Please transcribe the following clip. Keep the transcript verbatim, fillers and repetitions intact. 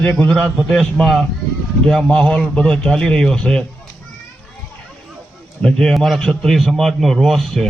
જે ગુજરાત પ્રદેશમાં જે આ માહોલ બધો ચાલી રહ્યો છે ને જે અમારા ક્ષત્રિય સમાજનો રોષ છે.